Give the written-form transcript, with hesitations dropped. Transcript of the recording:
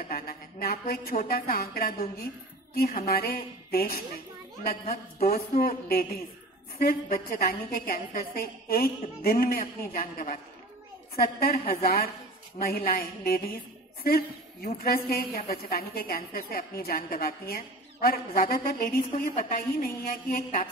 बताना है। मैं आपको एक छोटा सा आंकड़ा दूंगी कि हमारे देश में लगभग 200 लेडीज सिर्फ बच्चेदानी के कैंसर से एक दिन में अपनी जान गंवाती हैं। 70,000 महिलाएं, लेडीज सिर्फ यूट्रस के या बच्चेदानी के कैंसर से अपनी जान गंवाती हैं और ज्यादातर लेडीज को ये पता ही नहीं है कि एक पैप।